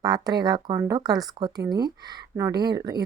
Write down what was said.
ಪಾತ್ರೆಗೆ ಹಾಕ್ಕೊಂಡು ಕಲಿಸ್ಕೋತೀನಿ ನೋಡಿ.